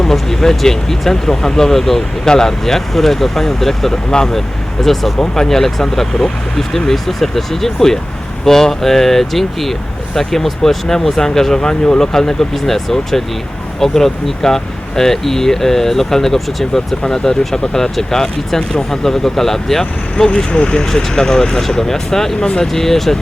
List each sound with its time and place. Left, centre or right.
0.0 s speech: centre
20.1 s speech: centre
20.8 s speech: centre
22.4 s speech: centre
22.6 s speech: centre